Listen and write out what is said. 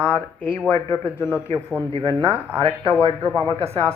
আর এই ওয়ার্ড্রপের জন্য কেউ ফোন দিবেন না। আরেকটা ওয়ার্ড্রপ আমার কাছে।